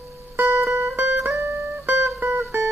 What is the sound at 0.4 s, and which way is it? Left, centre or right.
Music, right.